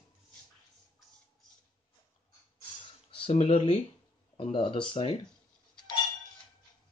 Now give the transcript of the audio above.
Similarly on the other side.